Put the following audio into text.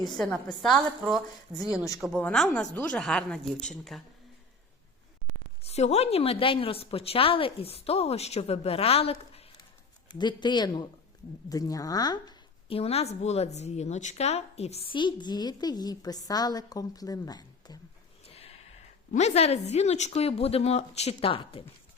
Все написали про Дзвіночку, бо вона у нас дуже гарна дівчинка. Сьогодні ми день розпочали із того, що вибирали дитину дня, і у нас була Дзвіночка, і всі діти їй писали компліменти. Ми зараз Дзвіночкою будемо читати.